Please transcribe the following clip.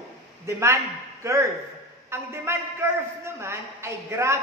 Demand curve. Ang demand curve naman ay graph.